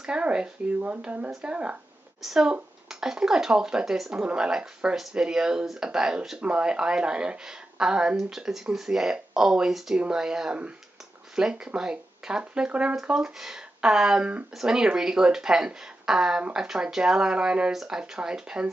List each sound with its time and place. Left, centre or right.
0.0 s speech: centre
2.2 s speech: centre